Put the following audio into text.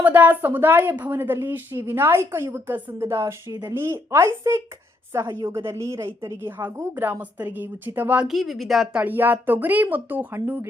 ಗ್ರಾಮದ ಸಮುದಾಯ ಭವನದಲ್ಲಿ ಶ್ರೀ ವಿನಾಯಕ ಯುವಕ ಸಂಘದ ಆಶ್ರಯದಲ್ಲಿ ಐಸೆಕ್ ಸಹಯೋಗದಲ್ಲಿ ರೈತರಿಗೆ ಹಾಗೂ ಗ್ರಾಮಸ್ಥರಿಗೆ ಉಚಿತವಾಗಿ ವಿವಿಧ ತಳಿಯ ತೊಗರಿ ಮತ್ತು ಹಣ್ಣು.